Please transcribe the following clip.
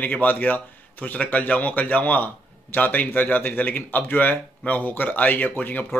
के बाद गया, सोच रहा कल जाऊँगा कल जाऊँगा, जाता ही नहीं था, जाता ही नहीं था। लेकिन अब जो है मैं होकर आ गया कोचिंग। अब थोड़ा।